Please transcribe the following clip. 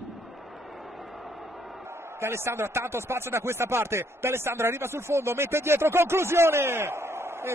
D'Alessandro ha tanto spazio da questa parte, D'Alessandro arriva sul fondo, mette dietro, conclusione! E